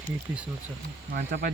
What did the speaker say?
हे पिसोचं. माणसा.